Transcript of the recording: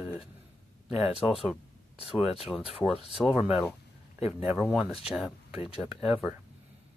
Yeah, it's also Switzerland's fourth silver medal. They've never won this championship ever.